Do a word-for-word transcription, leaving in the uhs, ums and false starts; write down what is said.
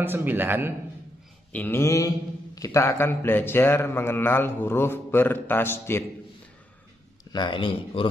Sembilan ini kita akan belajar mengenal huruf bertasydid. Nah, ini huruf.